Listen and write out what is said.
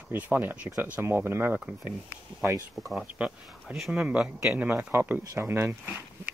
Which is funny actually, because that's more of an American thing, baseball cards. But I just remember getting them at a car boot sale and then